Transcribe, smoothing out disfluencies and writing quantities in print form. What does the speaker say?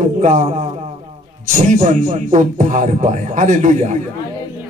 का जीवन उद्धार पाए। हालेलुया।